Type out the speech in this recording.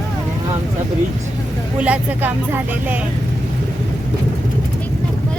आणि हा आमचा ब्रिज. पुलाचं काम झालेलं आहे.